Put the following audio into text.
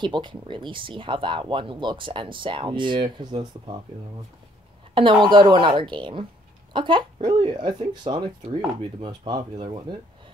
People can really see how that one looks and sounds. Yeah, because that's the popular one. And then we'll go to another game. Okay? Really? I think Sonic 3 would be the most popular, wouldn't it?